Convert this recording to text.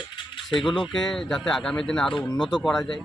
সেগুলোকে যাতে আগামী দিনে আরও উন্নত করা যায়।